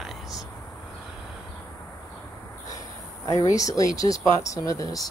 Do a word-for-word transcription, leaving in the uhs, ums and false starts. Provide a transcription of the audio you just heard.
I recently just bought some of this.